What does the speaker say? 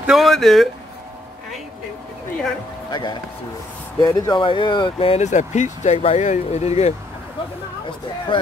Doing it. I ain't 300. I got it. Yeah, this one right here, man. This that peach steak right here. It is good. That's the